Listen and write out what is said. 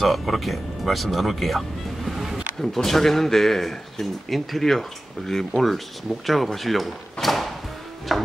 그렇게 말씀 나눌게요. 지금 도착했는데 지금 인테리어 지금 오늘 목 작업 하시려고.